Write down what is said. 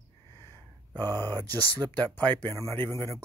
Just slip that pipe in. I'm not even going to